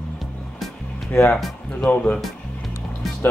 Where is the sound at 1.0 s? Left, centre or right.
Left.